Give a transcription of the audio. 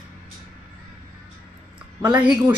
मला ही गोष्ट.